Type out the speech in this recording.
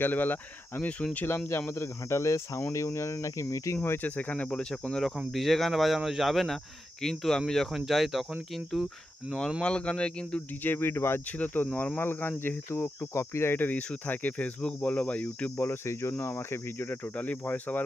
বিকালবেলা আমি শুনছিলাম যে আমাদের ঘাটালে সাউন্ড ইউনিয়নের নাকি মিটিং হয়েছে, সেখানে বলেছে কোনো রকম ডিজে গান বাজানো যাবে না। কিন্তু আমি যখন যাই তখন কিন্তু নর্মাল গানে কিন্তু ডিজে বিট বাজছিল। তো নর্মাল গান যেহেতু একটু কপিরাইটের ইস্যু থাকে, ফেসবুক বলো বা ইউটিউব বলো, সেই জন্য আমাকে ভিডিওটা totally voice over.